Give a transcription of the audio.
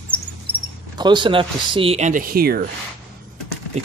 Close enough to see and to hear.